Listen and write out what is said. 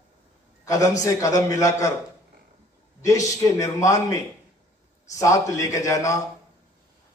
कदम से कदम मिलाकर देश के निर्माण में साथ लेकर जाना।